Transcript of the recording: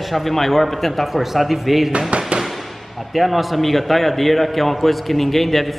Chave maior para tentar forçar de vez, né? Até a nossa amiga talhadeira, que é uma coisa que ninguém deve